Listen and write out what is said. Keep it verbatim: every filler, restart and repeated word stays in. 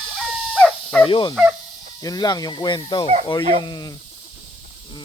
So yun. Yun lang yung kwento or yung.